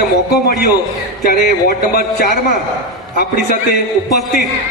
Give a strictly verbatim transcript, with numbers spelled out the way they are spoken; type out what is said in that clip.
મોકો મળ્યો ત્યારે વોર્ડ નંબર ચારમાં આપણી સાથે ઉપસ્થિત.